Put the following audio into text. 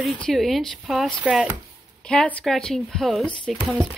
32-inch cat scratching post. It comes